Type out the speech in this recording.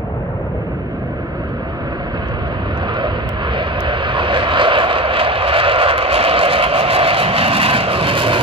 (no speech)